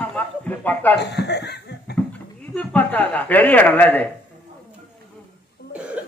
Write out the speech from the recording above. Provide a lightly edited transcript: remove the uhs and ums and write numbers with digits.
இது பத்தாது. இது பத்தாதா? பெரிய இடம்ல இது.